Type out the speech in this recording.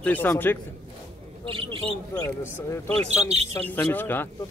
To jest samczyk? Znaczy to jest samiczka. Samiczka.